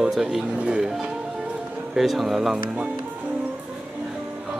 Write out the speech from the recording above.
着音乐，非常的浪漫。